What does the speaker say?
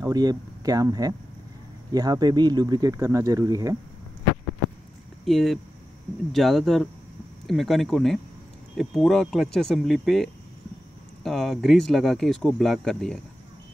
और ये कैम है, यहाँ पे भी लुब्रिकेट करना ज़रूरी है। ये ज़्यादातर मैकेनिकों ने ये पूरा क्लच असेंबली पे ग्रीस लगा के इसको ब्लैक कर दिया था।